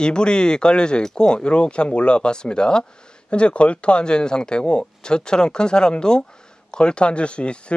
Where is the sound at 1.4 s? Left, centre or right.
Left.